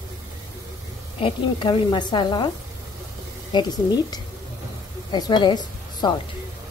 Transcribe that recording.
Add in curry masala, that is meat, as well as salt.